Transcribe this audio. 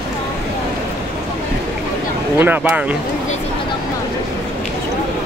Una van.